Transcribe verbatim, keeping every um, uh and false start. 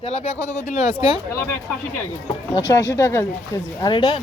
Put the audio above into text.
Tilapia কত করে দিলেন আজকে? একশো আশি টাকা কেজি। একশো আশি টাকা কেজি। আর এটা?